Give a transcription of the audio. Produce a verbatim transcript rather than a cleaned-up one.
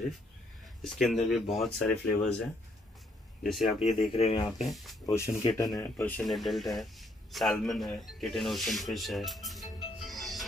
इसके अंदर भी बहुत सारे फ्लेवर्स हैं, जैसे आप ये देख रहे हो यहाँ पे ओशन किटन है, ओशन एडल्ट है, सालमन है, kitten ocean fish है।